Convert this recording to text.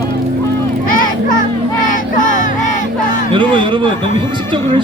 여러분, 여러분 너무 형식적으로.